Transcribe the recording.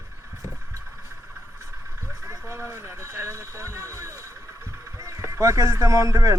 কয় কেজিতে মন দেবেন?